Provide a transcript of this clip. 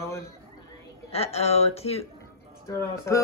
Uh-oh, two.